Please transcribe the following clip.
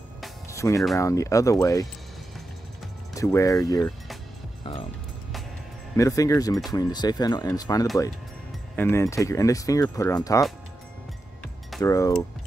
Swing it around the other way to where your middle finger is in between the safe handle and the spine of the blade. And then take your index finger, put it on top, throw